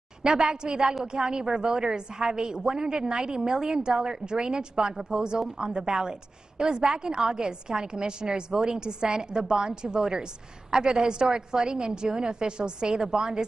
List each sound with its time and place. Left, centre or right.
0.2 s a woman's voice: right